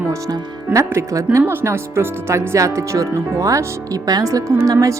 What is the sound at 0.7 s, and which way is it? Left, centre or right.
Speech, right.